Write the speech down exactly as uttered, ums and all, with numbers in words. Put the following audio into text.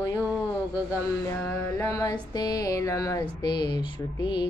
योगगम्य नमस्ते नमस्ते श्रुति।